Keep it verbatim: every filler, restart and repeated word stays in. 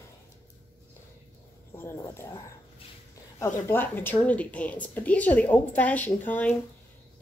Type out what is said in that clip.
I don't know what they are. Oh, they're black maternity pants. But these are the old-fashioned kind.